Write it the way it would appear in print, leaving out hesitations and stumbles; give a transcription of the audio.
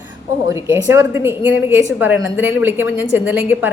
ഓ, ഒരു കേശവർദ്ധിനി, ഇങ്ങനെയാണ് കേശു പറയണം. എന്തിനേലും വിളിക്കുമ്പോൾ ഞാൻ ചെന്നില്ലെങ്കിൽ.